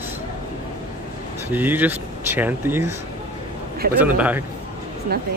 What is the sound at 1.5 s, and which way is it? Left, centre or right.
Speech, centre.